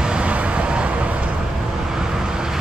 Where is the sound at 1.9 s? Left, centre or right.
Centre.